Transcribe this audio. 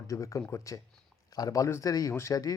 পর্যবেক্ষণ করছে। আর বালুচদের এই হুঁশিয়ারি।